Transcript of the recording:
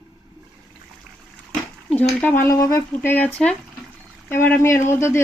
ঝোলটা ভালোভাবে ফুটে গেছে। এবার আমি এর মধ্যে দিয়ে